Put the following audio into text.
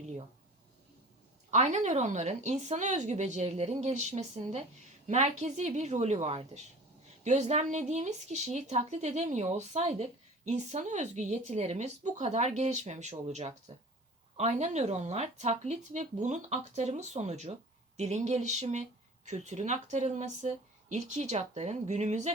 Ayna nöronların insana özgü becerilerin gelişmesinde merkezi bir rolü vardır. Gözlemlediğimiz kişiyi taklit edemiyor olsaydık insana özgü yetilerimiz bu kadar gelişmemiş olacaktı. Ayna nöronlar taklit ve bunun aktarımı sonucu dilin gelişimi, kültürün aktarılması, ilk icatların günümüze